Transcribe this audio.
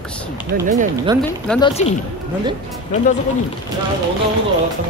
なんであっちにいんの？なんであそこにいんの？